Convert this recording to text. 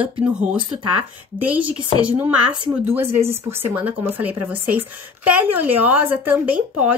No rosto, tá? Desde que seja no máximo 2 vezes por semana, como eu falei pra vocês. Pele oleosa também pode.